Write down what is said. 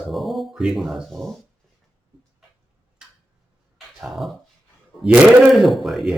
그리고 나서 자, 얘를 해볼 거예요. 얘.